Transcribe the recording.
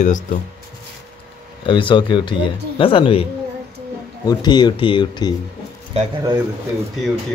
दोस्तों अभी सो के उठी है ना सानवी? उठी उठी उठी, क्या कर रहे हो? उठी उठी।